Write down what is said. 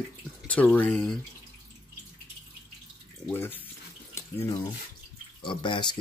Terrain with, you know, a basket.